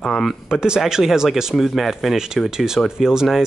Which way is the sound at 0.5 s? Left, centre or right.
Centre.